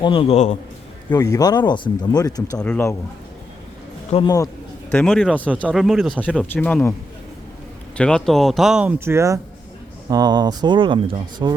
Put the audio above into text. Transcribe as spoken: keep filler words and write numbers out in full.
오늘 그 요 이발하러 왔습니다. 머리 좀 자르려고. 그 뭐 대머리라서 자를 머리도 사실 없지만은 제가 또 다음 주에 어, 서울을 갑니다. 서울.